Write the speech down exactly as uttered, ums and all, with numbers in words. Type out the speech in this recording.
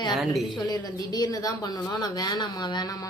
ஏன்டி? சொல்லியிருக்கேன், திடீர்னு தான் பண்ணணும். நான் வேணாமா வேணாமா.